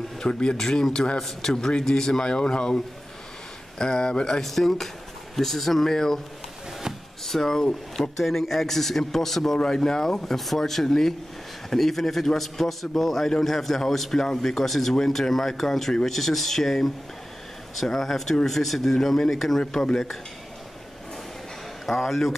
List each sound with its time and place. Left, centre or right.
0.2 s a man's voice: left
7.2 s a man's voice: centre
21.8 s a man's voice: centre